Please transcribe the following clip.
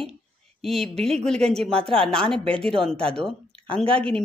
ಈ ಬಿಳಿ ಗುಲ್ಗಂಜಿ ಮಾತ್ರ ನಾನೇ ಬೆಳೆದಿರೋ ಅಂಥದ್ದು. ಹಾಗಾಗಿ.